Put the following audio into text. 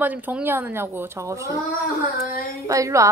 엄마 지금 정리하느냐고 작업실. 빨리 일로 와.